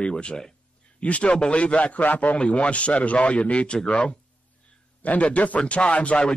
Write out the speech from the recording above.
He would say. You still believe that crap? Only one set is all you need to grow? And at different times I would